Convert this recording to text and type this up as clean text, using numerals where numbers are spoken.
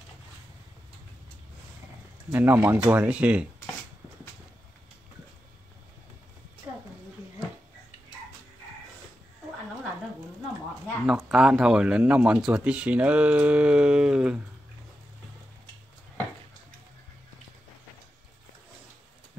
Nên nó món rùa đấy gì. Nó can thôi là nó món rùa tí xí nữa.